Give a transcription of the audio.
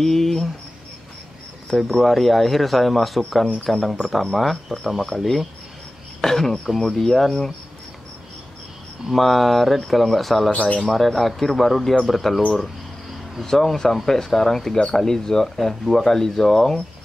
Februari akhir saya masukkan kandang pertama kali. Kemudian Maret kalau nggak salah saya, Maret akhir baru dia bertelur. Zong sampai sekarang 3 kali zong, 2 kali zong.